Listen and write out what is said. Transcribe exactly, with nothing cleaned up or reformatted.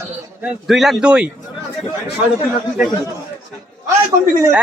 দুই লাখ দুই।